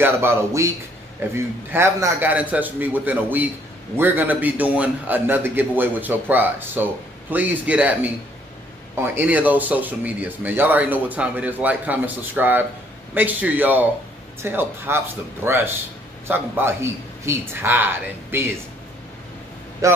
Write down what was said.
Got about a week. If you have not got in touch with me within a week, we're gonna be doing another giveaway with your prize. So please get at me on any of those social medias, man. Y'all already know what time it is. Like, comment, subscribe. Make sure y'all tell Pops the Brush. Talking about he tired and busy. Y'all.